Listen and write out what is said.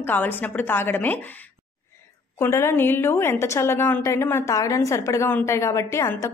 కావలసినప్పుడు తాగడమే. కుండలో నీళ్లు ఎంత చల్లగా ఉంటాయంటే మనం తాగడానికి సరిపడగా ఉంటాయి కాబట్టి అంత.